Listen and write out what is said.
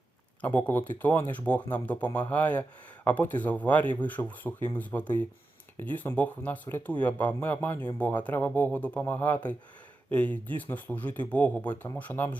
Або коли ти тонеш, Бог нам допомагає, або ти з аварії вийшов сухим із води. І дійсно Бог нас врятує, а ми обманюємо Бога, треба Богу допомагати і дійсно служити Богу, бо тому що нам.